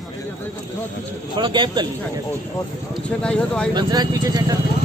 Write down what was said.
थोड़ा गैप कर लीजिए। पीछे नहीं हो तो आइए। बंसराज पीछे सेंटर।